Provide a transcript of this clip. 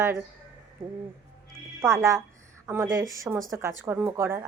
পালা আমাদের সমস্ত কাজকর্ম করার।